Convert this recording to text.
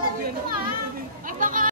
Ay, baka.